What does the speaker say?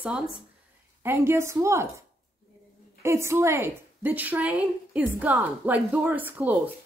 Sons. And guess what? It's late. The train is gone, like door is closed.